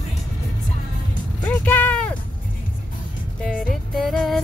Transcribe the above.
Break out!